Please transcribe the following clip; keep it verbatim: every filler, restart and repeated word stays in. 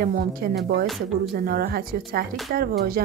ممکنه باعث بروز ناراحتی و تحریک در واژن.